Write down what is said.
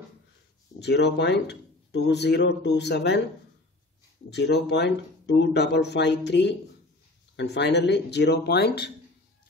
0.2027, 0.2553 and finally 0.